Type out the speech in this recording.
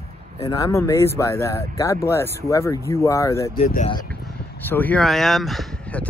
And I'm amazed by that. God bless whoever you are that did that. So here I am at the